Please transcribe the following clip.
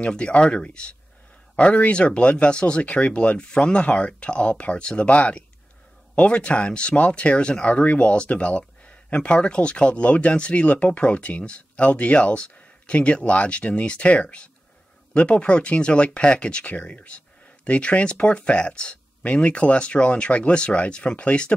Of the arteries. Arteries are blood vessels that carry blood from the heart to all parts of the body. Over time, small tears in artery walls develop, and particles called low-density lipoproteins, LDLs, can get lodged in these tears. Lipoproteins are like package carriers. They transport fats, mainly cholesterol and triglycerides, from place to